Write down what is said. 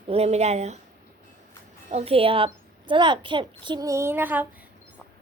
เล่นไม่ได้แล้ว โอเคครับสำหรับคลิปนี้นะครับ